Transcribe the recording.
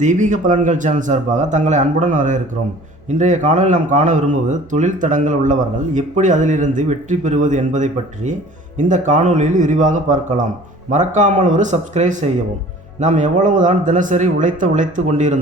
தெய்வீக பலன்கள் சேனல் சார்பாக தங்களை அன்புடன் வரவேற்கிறோம். இன்றைய காணொலியில் நாம் காண விரும்புவது தொழில் தடங்கள் உள்ளவர்கள் எப்படி அதிலிருந்து வெற்றி பெறுவது என்பதை பற்றி இந்த காணொலியில் விரிவாக பார்க்கலாம். மறக்காமல் ஒரு சப்ஸ்கிரைப் செய்யவும். நாம் எவ்வளவுதான் தினசரி உழைத்து உழைத்து கொண்டிருந்தாலும்.